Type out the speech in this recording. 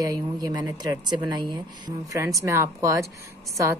आई हूँ। ये मैंने थ्रेड से बनाई है। फ्रेंड्स, मैं आपको आज 7